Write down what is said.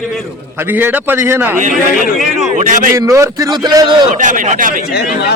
17 15? మీ నోరు తిరుగుతలేదు. 150, 150.